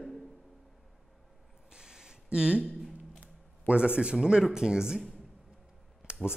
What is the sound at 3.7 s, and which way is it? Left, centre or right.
Speech, right.